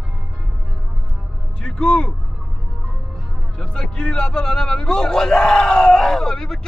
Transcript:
Çîku. Şemsa kîrî rabel ana me bike. Go xule! Me bike